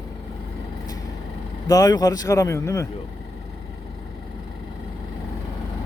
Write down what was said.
Daha yukarı çıkaramıyorsun değil mi? Yok.